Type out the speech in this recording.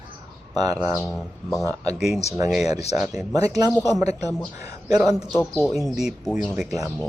Parang mga against na nangyayari sa atin. Mareklamo ka, mareklamo. Pero ang totoo po, hindi po yung reklamo.